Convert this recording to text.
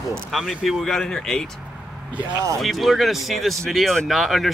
How many people we got in here? 8? Yeah. People are going to see this video and not understand.